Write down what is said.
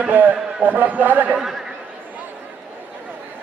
उपलब्ध करा देंगे।